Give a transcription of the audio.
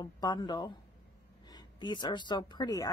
Bundle. These are so pretty.